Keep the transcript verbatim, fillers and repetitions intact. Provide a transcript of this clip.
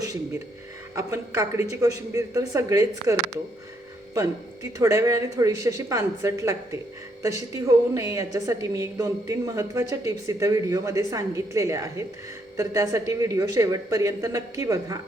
कोशिंबीर. आपण काकडीची कोशिंबीर तर सगळेच करतो, पण ती थोड्या वेळाने थोडीशी अशी पानचट लागते. तशी ती होऊ नये याच्यासाठी मी एक दोन तीन महत्त्वाच्या टिप्स इथं व्हिडिओमध्ये सांगितलेल्या आहेत, तर त्यासाठी व्हिडिओ शेवटपर्यंत नक्की बघा.